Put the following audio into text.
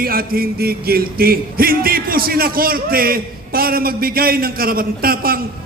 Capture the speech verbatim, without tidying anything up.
At hindi guilty. Hindi po sila korte para magbigay ng karampatang.